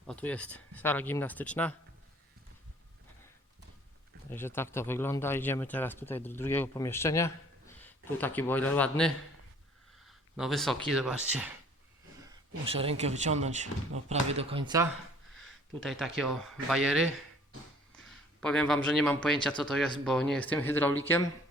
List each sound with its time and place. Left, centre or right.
0.1 s speech: centre
4.3 s speech: centre
12.6 s speech: centre
15.4 s a sound: centre
16.1 s a man's voice: centre